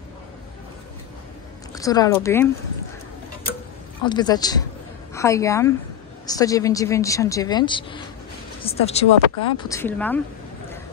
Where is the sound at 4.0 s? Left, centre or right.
Centre.